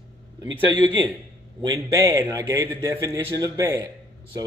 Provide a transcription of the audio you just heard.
Let me tell you again, when bad, and I gave the definition of bad. So